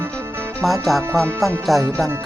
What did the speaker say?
มาจากความตั้งใจดัง